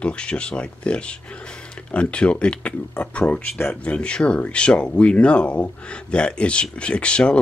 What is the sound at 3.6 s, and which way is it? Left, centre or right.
Speech, left.